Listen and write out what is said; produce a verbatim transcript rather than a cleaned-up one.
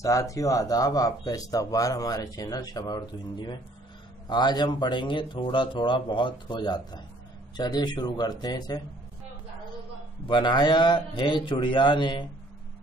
साथियों आदाब, आपका इस्तकबाल हमारे चैनल शमा उर्दू हिंदी में। आज हम पढ़ेंगे थोड़ा थोड़ा बहुत हो जाता है। चलिए शुरू करते हैं इसे। बनाया है चिड़िया ने।